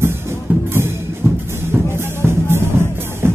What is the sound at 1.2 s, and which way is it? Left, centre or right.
Music, right.